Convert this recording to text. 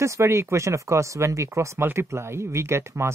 This very equation, of course, when we cross multiply, we get mass